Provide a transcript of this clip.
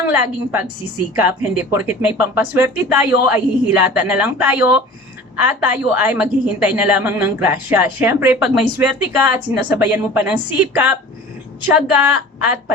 Laging pagsisikap. Hindi porket may pampaswerte tayo ay hihilata na lang tayo at tayo ay maghihintay na lamang ng grasya. Siyempre, pag may swerte ka at sinasabayan mo pa ng sikap, tiyaga at